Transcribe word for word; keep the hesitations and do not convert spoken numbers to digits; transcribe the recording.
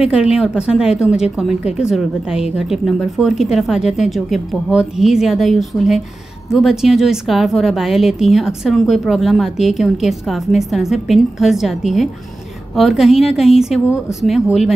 कर लें और पसंद आए तो मुझे कमेंट करके ज़रूर बताइएगा। Tip number four की तरफ आ जाते हैं जो कि बहुत ही ज़्यादा यूज़फुल है। वो बच्चियां जो स्कार्फ और अबाया लेती हैं, अक्सर उनको ये प्रॉब्लम आती है कि उनके स्कार्फ में इस तरह से पिन फंस जाती है और कहीं ना कहीं से वो उसमें होल बन।